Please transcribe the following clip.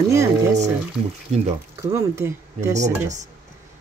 아니야, 됐어. 국물 죽인다. 그거면 돼. 됐어, 예, 먹어보자. 됐어.